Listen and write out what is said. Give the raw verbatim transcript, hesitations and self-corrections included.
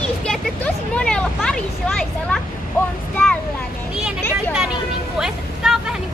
Siistiä, että tosi monella pariisilaisella on tällainen. Niin, ja ne käyttää niitä niinku, että tää on vähän niinku.